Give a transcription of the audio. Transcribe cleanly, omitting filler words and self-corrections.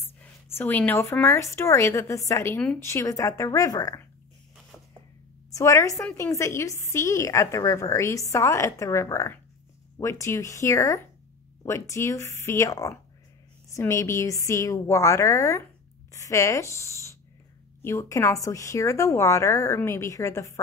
So we know from our story that the setting, she was at the river. So what are some things that you see at the river or you saw at the river? What do you hear? What do you feel? So maybe you see water, fish. You can also hear the water or maybe hear the